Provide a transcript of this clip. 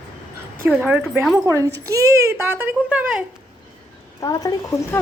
কি হয়েছে? আর একটু ব্যায়ামও করে নিচ্ছি। কি তাড়াতাড়ি খুলতে হবে, তাড়াতাড়ি খুলতে হবে।